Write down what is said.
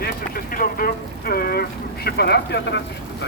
Jeszcze przed chwilą był przy parafii, a teraz już tutaj.